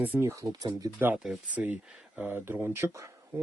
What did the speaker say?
Не зміг хлопцям віддати цей дрончик.